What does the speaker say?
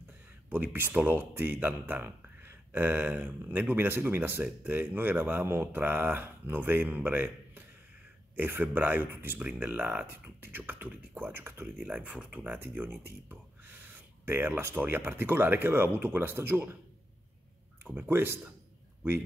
Un po' di pistolotti d'antan. Nel 2006-2007 noi eravamo tra novembre e febbraio tutti sbrindellati, tutti giocatori di qua, giocatori di là, infortunati di ogni tipo, per la storia particolare che aveva avuto quella stagione, come questa. Qui.